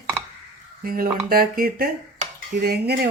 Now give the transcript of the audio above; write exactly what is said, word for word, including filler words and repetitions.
നിങ്ങൾ ഉണ്ടാക്കിയിട്ട് ഇതെങ്ങനെ.